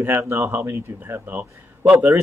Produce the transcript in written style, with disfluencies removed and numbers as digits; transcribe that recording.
You have now? How many do you have now? Well, very